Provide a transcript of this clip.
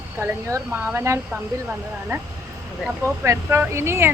കലഞ്ഞൂർ മാവനാൽ പമ്പിൽ വന്നതാണ്. അപ്പോൾ പെട്രോൾ ഇനി.